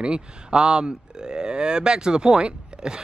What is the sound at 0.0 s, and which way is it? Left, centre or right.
Speech, right.